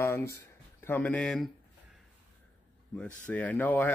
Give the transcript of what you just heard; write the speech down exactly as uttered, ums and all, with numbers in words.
Coming in. Let's see. I know I